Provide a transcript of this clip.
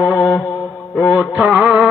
او ٿان.